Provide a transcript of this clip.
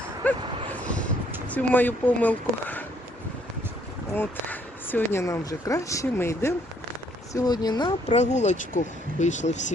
Цю мою помилку. От, сьогодні нам вже краще, ми йдемо. Сьогодні на прогулочку вийшли всі.